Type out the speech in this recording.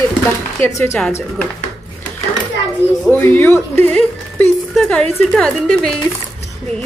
Here's your charger. Go. അയ്യോ, ദേ പിസ്ത കഴിച്ചിട്ട് അതിന്റെ വേസ്റ്റ്.